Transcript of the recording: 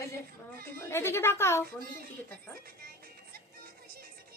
এদিকে তাকাও। বন্ধুদের দিকে তাকাও।